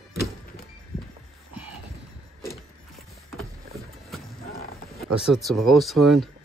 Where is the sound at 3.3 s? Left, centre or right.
Centre.